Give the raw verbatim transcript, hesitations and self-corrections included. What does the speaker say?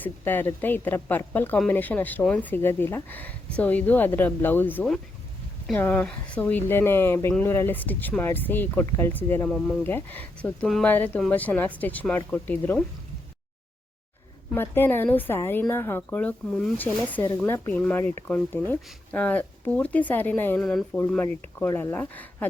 ಸಿಗ್ತಾ ಇರುತ್ತೆ. ಈ ಥರ ಪರ್ಪಲ್ ಕಾಂಬಿನೇಷನ್ ಅಷ್ಟೊಂದು ಸಿಗೋದಿಲ್ಲ. ಸೊ ಇದು ಅದರ ಬ್ಲೌಸು. ಸೊ ಇಲ್ಲೇ ಬೆಂಗಳೂರಲ್ಲೇ ಸ್ಟಿಚ್ ಮಾಡಿಸಿ ಕೊಟ್ಟು ಕಳಿಸಿದೆ ನಮ್ಮಮ್ಮಂಗೆ. ಸೊ ತುಂಬ ಅಂದರೆ ತುಂಬ ಚೆನ್ನಾಗಿ ಸ್ಟಿಚ್ ಮಾಡಿಕೊಟ್ಟಿದ್ರು. ಮತ್ತು ನಾನು ಸ್ಯಾರಿನ ಹಾಕೊಳ್ಳೋಕೆ ಮುಂಚೆನೇ ಸೆರಗನ್ನ ಪಿನ್ ಮಾಡಿ ಇಟ್ಕೊತೀನಿ. ಪೂರ್ತಿ ಸ್ಯಾರಿನ ಏನು ನಾನು ಫೋಲ್ಡ್ ಮಾಡಿ ಇಟ್ಕೊಳ್ಳಲ್ಲ.